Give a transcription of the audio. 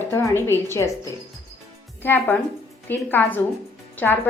आणि वेलची असते. इथे आपण 3 काजू, 4.